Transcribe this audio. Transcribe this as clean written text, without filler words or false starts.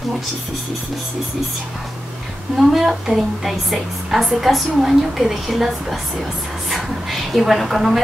Muchísimo. Número 36. Hace casi un año que dejé las gaseosas. Y bueno, cuando me